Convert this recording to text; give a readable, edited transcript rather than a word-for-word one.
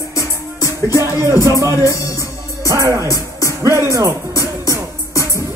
You can't hear somebody? All right, ready now.